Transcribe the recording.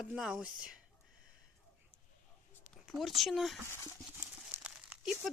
Одна ось порчена. І